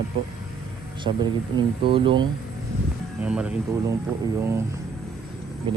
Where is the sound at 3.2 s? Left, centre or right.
Centre.